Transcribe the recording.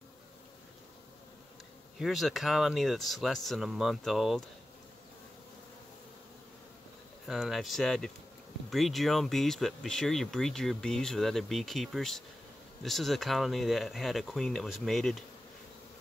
Here's a colony that's less than a month old. And I've said, breed your own bees, but be sure you breed your bees with other beekeepers. This is a colony that had a queen that was mated.